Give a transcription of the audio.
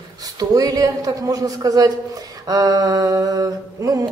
Стойле, так можно сказать. Мы